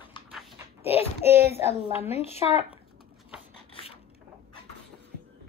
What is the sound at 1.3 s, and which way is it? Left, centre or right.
Speech, centre.